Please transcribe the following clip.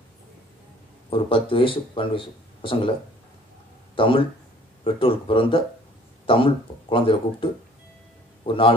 ஒரு 10 வயசு 12 வயசு பசங்களை தமிழ் பெற்றோருக்கு பிறந்த தமிழ் குழந்தைகளை கூப்பிட்டு ஒரு 4.